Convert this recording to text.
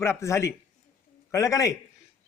प्राप्त झाली. कळलं का नाही?